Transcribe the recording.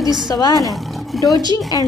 The savannah, dodging and